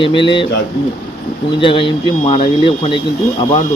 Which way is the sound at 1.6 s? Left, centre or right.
Left.